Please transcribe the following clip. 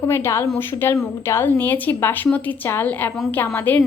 ডাল, মসুর ডাল, মুগ ডাল নিয়েছি, বাসমতি চাল এবং কি আমাদের।